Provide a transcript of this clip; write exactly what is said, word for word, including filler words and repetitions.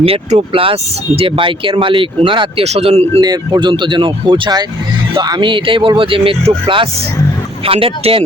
Metro plus যে বাইকের মালিক, ওনার আত্মীয় স্বজনের পর্যন্ত যেন পৌঁছায়। তো আমি এটাই বলবো যে metro plus hundred ten.